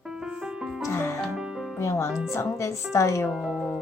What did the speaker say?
자, 모양 완성됐어요.